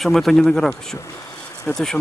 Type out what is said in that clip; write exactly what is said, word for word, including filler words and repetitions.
Причем это не на горах еще. Это еще.